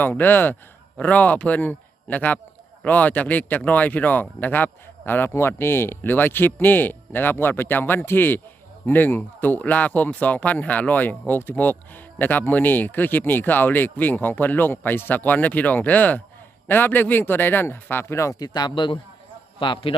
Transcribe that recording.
องเด้อรอเพิ่นนะครับรอจากเล็กจากน้อยพี่น้องนะครับสำหรับงวดนี้หรือว่าคลิปนี้นะครับงวดประจำวันที่ 1 ตุลาคม 2566 นะครับมื้อนี้คือคลิปนี้คือเอาเลขวิ่งของเพิ่นลงไปสะก่อนนะพี่น้องเด้อนะครับเลขวิ่งตัวใดนั่นฝากพี่น้องติดตามเบิ่ง ฝากพี่น้อง